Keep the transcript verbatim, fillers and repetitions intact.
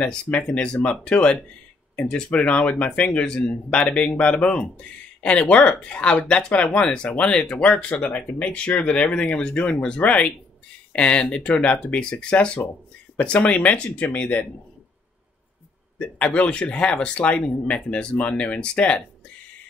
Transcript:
This mechanism up to it and just put it on with my fingers and bada bing, bada boom. And it worked. I, that's what I wanted. So I wanted it to work so that I could make sure that everything I was doing was right, and it turned out to be successful. But somebody mentioned to me that, that I really should have a sliding mechanism on there instead.